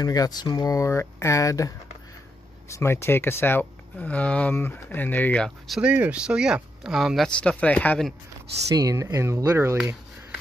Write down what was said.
And we got some more ad. This might take us out. And there you go. So there you go. So yeah, that's stuff that I haven't seen in literally